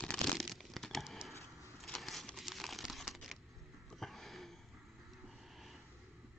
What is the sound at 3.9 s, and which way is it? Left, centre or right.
Sniff, centre.